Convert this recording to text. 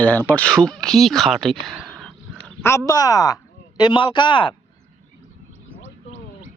দেখেন পাট শুকি খাটে। আব্বা, এই মালকার?